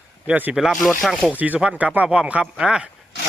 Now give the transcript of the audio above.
เดี๋ยวสิไปรับรถทางโคกศรีสุพรรณกลับมาพร้อมครับอ่ะ